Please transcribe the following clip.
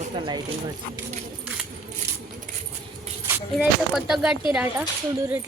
Lighting వచ్చింది. ఇదైతే కొత్తగా కట్టిరట చూడు.